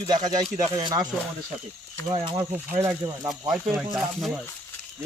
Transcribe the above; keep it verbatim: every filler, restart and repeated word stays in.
দেখা যায় কি দেখা যায় না, আসো আমাদের সাথে। ভাই, আমার খুব ভয় লাগছে ভাই। না, ভয় পেয়ে কোনো লাভ নেই। ভাই।